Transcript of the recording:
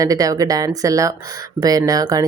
കണ്ടിട്ട് അവൾക്ക് ഡാൻസ് എല്ലാം പിന്നെ.